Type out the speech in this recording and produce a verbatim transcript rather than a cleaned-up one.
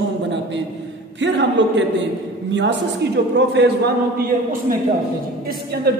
बनाते हैं। फिर हम लोग कहते हैं मियोसिस की जो प्रोफेज वन होती है उसमें क्या होता है जी, इसके अंदर।